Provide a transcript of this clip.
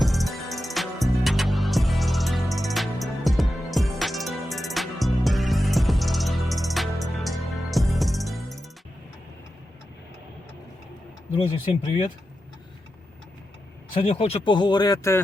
Друзі, всім привіт! Сьогодні хочу поговорити.